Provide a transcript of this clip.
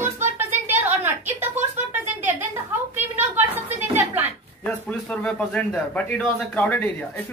Force were present there or not? If the force were present there, then how criminal got success in their plan? Yes, police were present there, but it was a crowded area. If